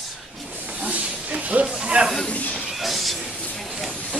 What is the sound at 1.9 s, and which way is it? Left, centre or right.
Speech, right.